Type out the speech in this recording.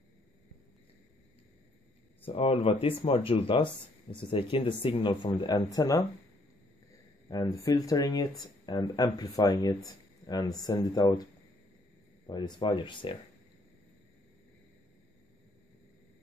So all what this module does is to take in the signal from the antenna and filtering it and amplifying it and send it out by these wires here.